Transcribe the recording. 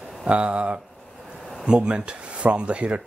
movement from the heater.